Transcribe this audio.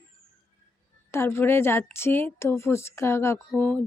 তারপরে যাচ্ছি তো ফুচকা কাকু।